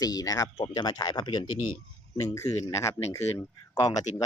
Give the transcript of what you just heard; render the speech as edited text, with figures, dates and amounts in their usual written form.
4นะครับ ผมจะมาฉายภาพยนตร์ที่นี่1คืนนะครับ1คืนกองกฐินก็